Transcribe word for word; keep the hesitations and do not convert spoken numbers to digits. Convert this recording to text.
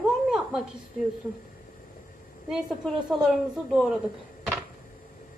Bay mı yapmak istiyorsun? Neyse, pırasalarımızı doğradık.